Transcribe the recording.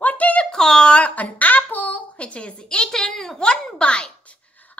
What do you call an apple which is eaten one bite?